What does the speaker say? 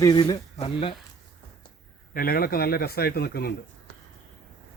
രീതിയിൽ നല്ല ഇലകളൊക്കെ നല്ല രസമായിട്ട് നിൽക്കുന്നുണ്ട്.